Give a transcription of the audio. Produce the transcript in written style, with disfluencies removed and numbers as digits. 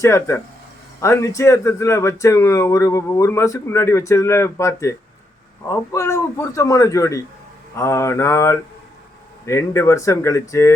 நிச்சயார்த்தம். அது நிச்சயார்த்தத்தில் வச்ச ஒரு மாதத்துக்கு முன்னாடி வச்சதில் பார்த்தேன், அவ்வளவு பொருத்தமான ஜோடி. ஆனால் 2 வருஷம் கழித்து.